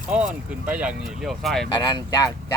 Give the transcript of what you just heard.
อ้อนขึ้นไปอย่างนี้เลี้ยวซ้าย อันนั้นจาก